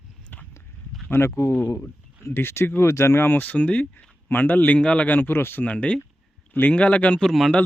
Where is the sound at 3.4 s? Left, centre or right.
Left.